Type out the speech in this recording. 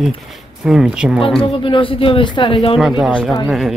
Snimit ćemo. Ali mogu bi nositi ove stare da oni Ma da, ja ne.